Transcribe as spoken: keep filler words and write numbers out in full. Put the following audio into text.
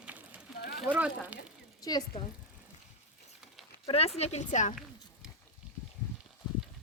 Ворота. Чисто. Перенесення кільця.